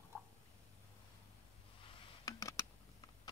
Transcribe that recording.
(no speech)